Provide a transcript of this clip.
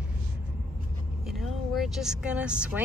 You know, we're just gonna swing.